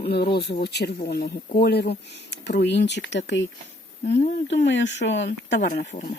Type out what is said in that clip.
Розово-червоного кольору, пруїнчик такий. Ну, думаю, що товарна форма.